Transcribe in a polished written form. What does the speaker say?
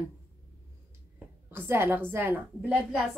غزاله غزاله بلا بلا.